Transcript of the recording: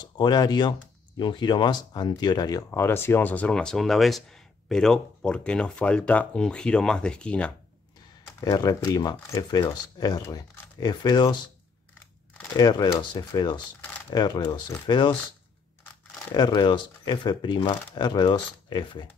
Horario y un giro más antihorario. Ahora sí vamos a hacer una segunda vez, pero porque nos falta un giro más de esquina. R', F2, R, F2, R2, F2, R2, F2, R2, F', R2, F.